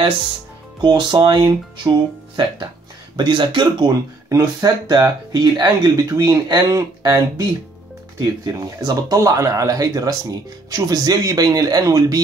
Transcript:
S cosine شو؟ ثيتا. بدي اذكركم انه الثيتا هي ال angle between N and B. كثير كثير منيح. إذا بتطلع أنا على هيدي الرسمة بشوف الزاوية بين ال N وال B.